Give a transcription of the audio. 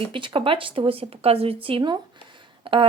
Випічка, бачите, ось я показую ціну.